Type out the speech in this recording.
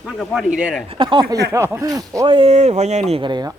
มันก็พอดีได้เลย โอ้ยโอ้ยพ่อใหญ่นี่ก็เลยเนาะ